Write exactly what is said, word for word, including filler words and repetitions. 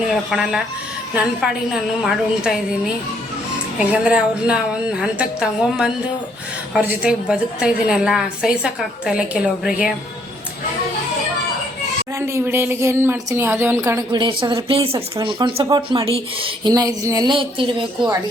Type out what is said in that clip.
ಹೇಳ್ಕೊಳಲ್ಲ. ನನ್ನ ಪಾಡಿಗೆ ನಾನು ಮಾಡಿ ಉಣ್ತಾ ಇದ್ದೀನಿ. ಯಾಕಂದರೆ ಅವ್ರನ್ನ ಒಂದು ಹಂತಕ್ಕೆ ತಗೊಂಬಂದು ಅವ್ರ ಜೊತೆಗೆ ಬದುಕ್ತಾ ಇದ್ದೀನಲ್ಲ, ಸಹಿಸೋಕ್ಕಾಗ್ತಾಯಿಲ್ಲ ಕೆಲವೊಬ್ಬರಿಗೆ. ಫ್ರೆಂಡ್, ಈ ವಿಡಿಯೋಲಿಗೆ ಏನು ಮಾಡ್ತೀನಿ, ಯಾವುದೇ ಒಂದು ಕಾರಣಕ್ಕೆ ವಿಡಿಯೋ ಇಷ್ಟ ಆದರೆ ಪ್ಲೀಸ್ ಸಬ್ಸ್ಕ್ರೈಬ್ ಮಾಡ್ಕೊಂಡು ಸಪೋರ್ಟ್ ಮಾಡಿ. ಇನ್ನು ಇದನ್ನೆಲ್ಲ ಎತ್ತಿಡಬೇಕು ಅಡುಗೆ.